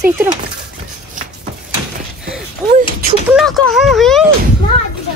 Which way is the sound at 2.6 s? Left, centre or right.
Centre.